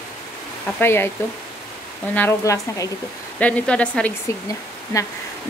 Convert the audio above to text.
Apa ya itu? Naruh gelasnya kayak gitu. Dan itu ada sarigsignya. Nah,